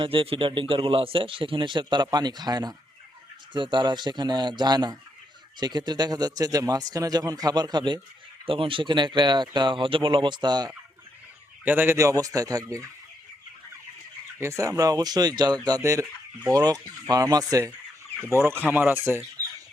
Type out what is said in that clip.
যে ফিডার ড্রিঙ্কারগুলো আছে সেখানে তারা পানি খায় না, তারা সেখানে যায় না। সেক্ষেত্রে দেখা যাচ্ছে যে মাঝখানে যখন খাবার খাবে তখন সেখানে একটা একটা হযবরল অবস্থা, গেদাগেদি অবস্থায় থাকবে। ঠিক আছে, আমরা অবশ্যই যাদের বড় ফার্ম আছে, বড় খামার আছে,